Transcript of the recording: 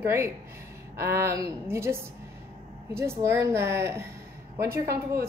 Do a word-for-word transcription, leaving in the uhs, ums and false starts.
Great. Um, you just, you just learn that once you're comfortable with